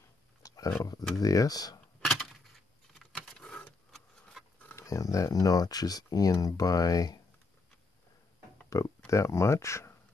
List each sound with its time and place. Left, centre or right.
0.4 s a sound: left
1.2 s speech: left
2.0 s a sound: centre
2.9 s keys jangling: centre
3.2 s power windows: centre
3.9 s keys jangling: centre
4.7 s speech: left
8.6 s speech: left